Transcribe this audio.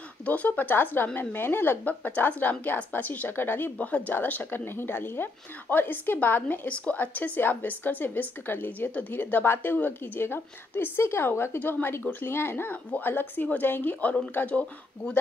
250 ग्राम में मैंने लगभग 50 ग्राम के आसपास ही शक्कर डाली, बहुत ज़्यादा शक्कर नहीं डाली है। और इसके बाद में इसको अच्छे से आप विस्कर से विस्क कर लीजिए, तो धीरे दबाते हुए कीजिएगा, तो इससे क्या होगा कि जो हमारी गुठलियाँ हैं ना वो अलग सी हो जाएंगी और उनका जो गूदा।